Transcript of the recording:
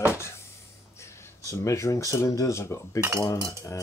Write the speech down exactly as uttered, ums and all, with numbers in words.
Some measuring cylinders. I've got a big one.